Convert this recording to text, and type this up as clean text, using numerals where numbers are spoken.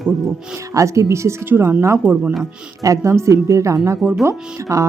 করব। আজকে বিশেষ কিছু রান্নাও করব না, একদম সিম্পল রান্না করব। আর